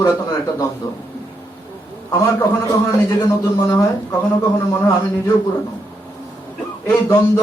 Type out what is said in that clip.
পুরাতনের একটা দ্বন্দ্ব। আমার কখনো কখনো নিজেকে নতুন মনে হয়, কখনো কখনো মনে হয় আমি নিজেও পুরানো। এই দ্বন্দ্ব।